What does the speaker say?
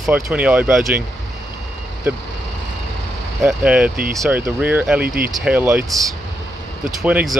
520i badging, the rear LED tail lights, the twin exhaust.